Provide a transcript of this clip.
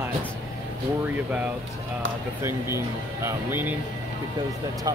Worry about the thing being leaning, because that top